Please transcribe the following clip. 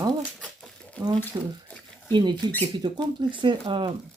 От. І не тільки фітокомплекси, а